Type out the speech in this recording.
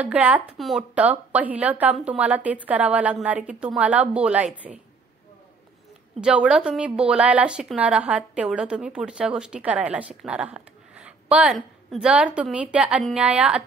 सगळ्यात मोठं पहिलं काम तुम्हाला तेच करावं लागणार आहे की तुम्हाला बोलायचे. जेवढं तुम्ही बोलायला शिकणार आहात तेवढं तुम्ही पुढच्या गोष्टी करायला शिकणार आहात. पण जर तुम्ही त्या अन्याया